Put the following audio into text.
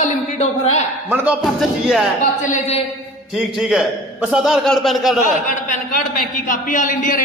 Limited offer है। मन तो अपाचे चाहिए है। अपाचे ले जे। ठीक, ठीक है, बस आधार card, pan card. आधार card, pan card, bank की copy, all India.